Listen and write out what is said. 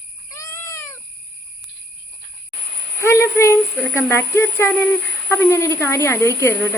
Hello friends, welcome back to your channel. അപ്പം ഞാനൊരു കാര്യം ആലോചിക്കുമായിരുന്നു കേട്ടോ.